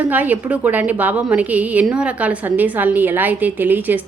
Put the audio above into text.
ఎప్పుడు కూడా అండి బాబా మనకి ఎన్నో రకాల సందేశాలని ఎలా అయితే తెలియజేస్తూ